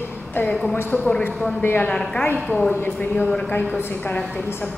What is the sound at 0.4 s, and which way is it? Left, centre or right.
Speech, left.